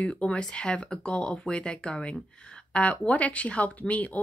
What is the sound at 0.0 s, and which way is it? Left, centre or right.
Speech, left.